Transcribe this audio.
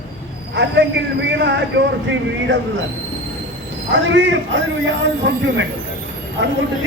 അല്ലെങ്കിൽ വീണ ജോർജ് വീഴത് തന്നെ. അത് വീഴും, അതിന് യാതൊരു സംശയവും വേണ്ട. അതുകൊണ്ട്.